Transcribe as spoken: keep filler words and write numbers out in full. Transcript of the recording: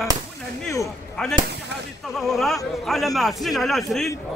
ونهنيهم على نجاح هذه التظاهرة على ما عشرين على عشرين.